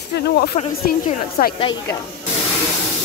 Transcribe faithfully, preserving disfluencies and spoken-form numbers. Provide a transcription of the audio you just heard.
Don't know what front of a steam train looks like, there you go.